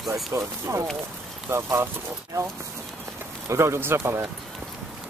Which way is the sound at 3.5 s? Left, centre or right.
Right.